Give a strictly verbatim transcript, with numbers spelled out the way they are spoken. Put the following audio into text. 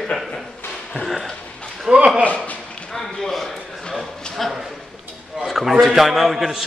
It's coming into Dymo, we're going to see.